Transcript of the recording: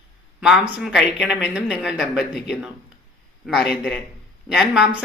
മാംസം കഴിക്കണമെന്നും നിങ്ങൾ നിർബന്ധിക്കുന്നു. നരേന്ദ്രൻ: ഞാൻ മാംസം